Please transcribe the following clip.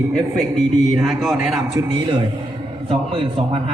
เอฟเฟกต์ดีๆนะฮะก็แนะนำชุดนี้เลย 22,500